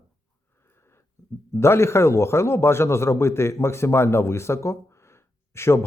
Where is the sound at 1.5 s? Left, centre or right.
Left.